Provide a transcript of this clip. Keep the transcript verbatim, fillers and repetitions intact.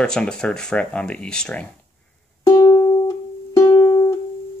Starts on the third fret on the E string.